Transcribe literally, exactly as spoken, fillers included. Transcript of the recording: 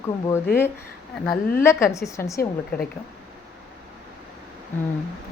போது நல்ல கன்சிஸ்டன்சி உங்களுக்கு கிடைக்கும். ம்.